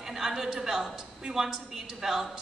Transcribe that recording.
And underdeveloped. We want to be developed.